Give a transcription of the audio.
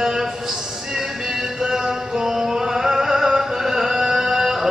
النفس بتقواها.